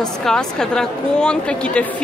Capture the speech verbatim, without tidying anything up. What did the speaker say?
Сказка, дракон, какие-то.